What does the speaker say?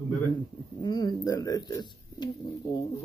Delicious. Oh my God.